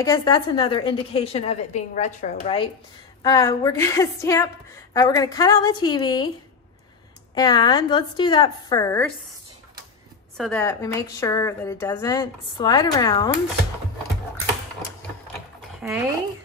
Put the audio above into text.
I guess that's another indication of it being retro, right? We're gonna stamp, we're gonna cut out the TV, and let's do that first so that we make sure that it doesn't slide around. Okay.